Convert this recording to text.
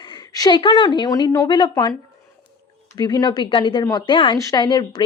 সেই কারণে উনি নোবেলও পান। বিভিন্ন বিজ্ঞানীদের মতে আইনস্টাইনের।